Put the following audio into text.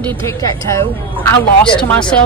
Did tic-tac-toe. I lost to myself.